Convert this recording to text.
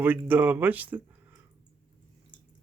Да, бачите?